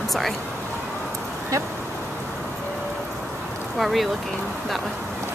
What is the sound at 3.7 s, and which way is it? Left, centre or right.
Speech, centre.